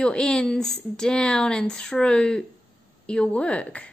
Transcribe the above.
Your ends down and through your work.